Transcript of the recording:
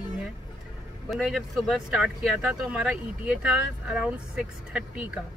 है। हमने जब सुबह स्टार्ट किया था तो हमारा ETA था अराउंड 6:30 का।